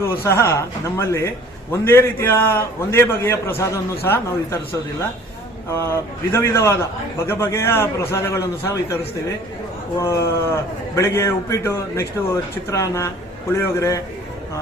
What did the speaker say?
ಸಹ ನಮ್ಮಲ್ಲಿ ಒಂದೇ ರೀತಿಯ, ಒಂದೇ ಬಗೆಯ ಪ್ರಸಾದವನ್ನು ಸಹ ನಾವು ವಿತರಿಸೋದಿಲ್ಲ. ವಿಧ ವಿಧವಾದ ಬಗೆ ಬಗೆಯ ಪ್ರಸಾದಗಳನ್ನು ಸಹ ವಿತರಿಸ್ತೀವಿ. ಬೆಳಗ್ಗೆ ಉಪ್ಪಿಟ್ಟು, ನೆಕ್ಸ್ಟು ಚಿತ್ರಾನ್ನ, ಪುಳಿಯೋಗರೆ.